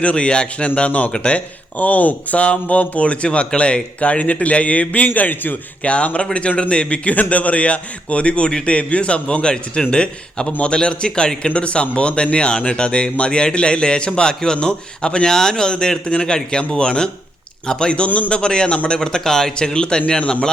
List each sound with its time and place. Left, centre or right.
0.0 s speech: left
1.8 s speech: left
5.0 s a man's voice: left
5.8 s speech: left
18.0 s speech: left
18.3 s speech: left